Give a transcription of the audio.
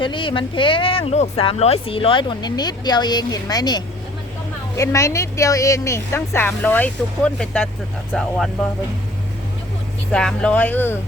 อรี่มันแพงลูก300 400ดุนนิดเดียวเองเห็นไหมนี่ เห็นไหมนิดเดียวเองนี่ตั้ง300ทุกคนเป็นตาสะอ่อนบ่เป็น300เออ